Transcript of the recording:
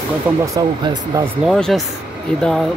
Agora vamos mostrar o resto das lojas e